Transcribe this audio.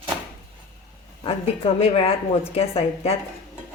अगदी कमी वेळात मोजक्या साहित्यात.